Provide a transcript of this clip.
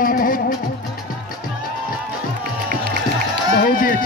बहुत ही।